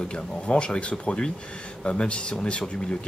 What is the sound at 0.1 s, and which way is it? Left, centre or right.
Speech, left.